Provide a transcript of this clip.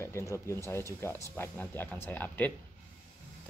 Dendrobium saya juga spike nanti akan saya update.